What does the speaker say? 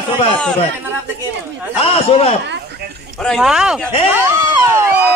Super super super. Wow.